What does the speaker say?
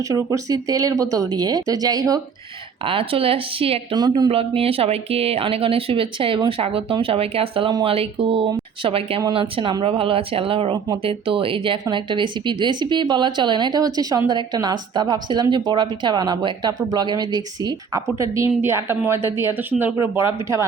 শুরু করছি তেলের বোতল দিয়ে। তো যাই হোক, চলে আসছি একটা নতুন ব্লগ নিয়ে। সবাইকে অনেক অনেক শুভেচ্ছা এবং স্বাগতম। সবাইকে আসসালামু আলাইকুম। সবাই কেমন আছেন? আমরা ভালো আছি আল্লাহর রহমতে। তো এই যে এখন একটা রেসিপি বলা চলে না, এটা হচ্ছে সন্ধ্যার একটা নাস্তা। ভাবছিলাম যে বড়া পিঠা বানাবো। একটা আপুর ব্লগে আমি দেখছি আপুটা ডিম দিয়ে আটা ময়দা দিয়ে এত সুন্দর করে বড়া পিঠা।